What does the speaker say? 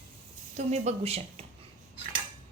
तुम्ही बघू शकता.